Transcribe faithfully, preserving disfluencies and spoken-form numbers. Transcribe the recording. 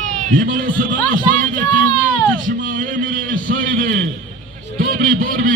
Imalo se danas šta vidjeti u Majetićima, Emire i Sajde. Dobri borbi.